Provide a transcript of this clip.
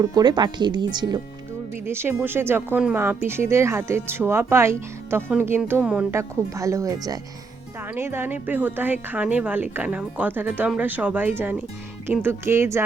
করে পাঠিয়ে দিয়েছিল। দূর বিদেশে বসে যখন মা পিসিদের হাতের ছোঁয়া পাই তখন কিন্তু মনটা খুব ভালো হয়ে যায়। দানে দানে পে হোতা হে খানে ওয়ালে কা নাম, কথাটা তো আমরা সবাই জানি, কিন্তু কে